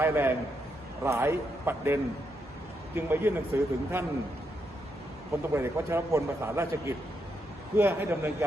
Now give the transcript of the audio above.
ายแรงหลายประเด็น จึงมายื่นหนังสือถึงท่าน พลตำรวจเอกวัชรพลประสานราชกิจ เพื่อให้ดำเนินการ